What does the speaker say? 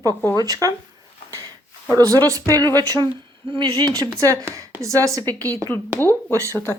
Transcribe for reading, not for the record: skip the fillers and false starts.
Упаковочка з розпилювачем. Між іншим, це засіб, який тут був, ось отак.